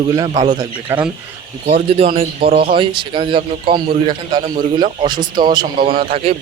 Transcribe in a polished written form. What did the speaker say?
মুরগিগুলো ভালো থাকবে। কারণ ঘর যদি অনেক বড় হয়, সেখানে যদি আপনি কম মুরগি রাখেন তাহলে মুরগিগুলো অসুস্থ হওয়ার সম্ভাবনা থাকে।